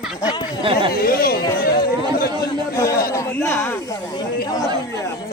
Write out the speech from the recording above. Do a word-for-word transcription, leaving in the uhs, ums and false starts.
என்ன?